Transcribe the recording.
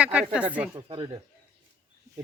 কাটতাছে।